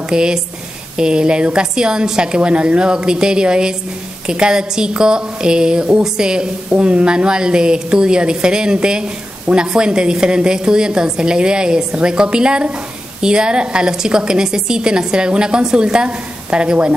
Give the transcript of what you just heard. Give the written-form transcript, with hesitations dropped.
Que es la educación, ya que bueno, el nuevo criterio es que cada chico use un manual de estudio diferente, una fuente diferente de estudio. Entonces la idea es recopilar y dar a los chicos que necesiten hacer alguna consulta para que, bueno,